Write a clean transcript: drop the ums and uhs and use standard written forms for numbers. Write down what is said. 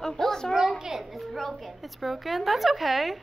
Oh, No, it's broken. It's broken. It's broken? That's okay.